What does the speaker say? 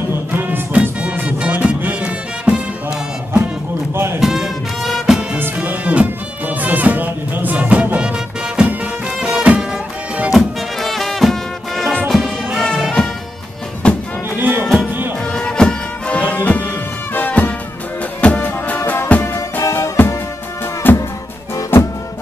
Antunes com a esposa, o Freud Ribeiro, da Rádio Corupá FM, desfilando com a Sociedade Dança Roma. Nininho, bom dia. Grande Nininho.